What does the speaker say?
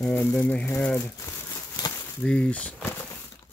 And then they had these.